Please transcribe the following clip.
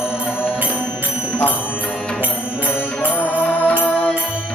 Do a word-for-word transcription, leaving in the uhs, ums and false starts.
आनंद.